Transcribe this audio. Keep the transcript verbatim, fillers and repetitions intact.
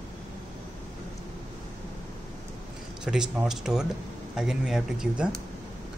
So it is not stored. Again we have to give the.